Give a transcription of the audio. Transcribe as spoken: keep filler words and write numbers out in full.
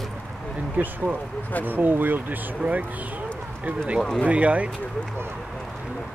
And guess what? Four-wheel disc brakes, everything. What year? V eight.